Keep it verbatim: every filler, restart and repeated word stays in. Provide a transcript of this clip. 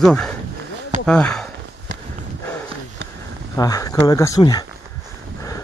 A, a kolega sunie.